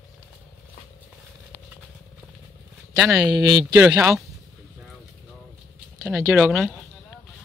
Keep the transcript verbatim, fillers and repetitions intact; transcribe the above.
Trái này chưa được sao? Trái này chưa được nữa.